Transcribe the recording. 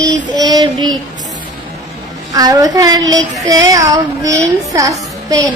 Is a risk. আর ওখানে লিখছে of being suspend.